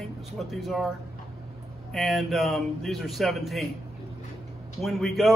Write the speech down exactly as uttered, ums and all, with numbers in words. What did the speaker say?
Is what these are. And um, these are seventeen. When we go